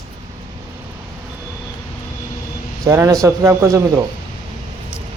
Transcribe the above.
ચેનલને સબસ્ક્રાઈબ કરજો મિત્રો.